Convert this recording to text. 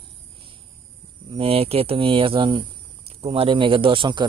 মেয়েকে তুমি একজন কুমারী মেয়েকে ধর্ষণ।